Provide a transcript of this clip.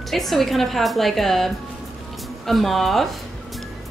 So we kind of have like a mauve.